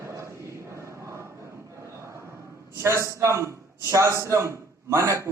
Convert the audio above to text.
శస్త్రం శాస్త్రం మనకు.